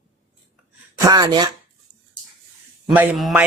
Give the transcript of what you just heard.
ท่าเนี้ย ไม่